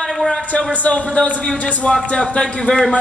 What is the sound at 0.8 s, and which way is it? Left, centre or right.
Speech, left.